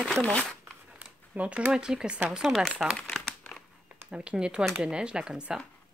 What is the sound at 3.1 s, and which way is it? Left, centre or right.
Crumpling, centre.